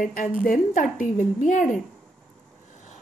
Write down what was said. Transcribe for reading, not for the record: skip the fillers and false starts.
And then 30 will be added.